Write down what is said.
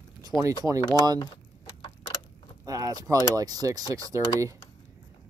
2021, it's probably like 6, 630.